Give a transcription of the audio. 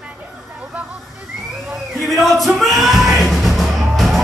On va rentrer. Give it all to me!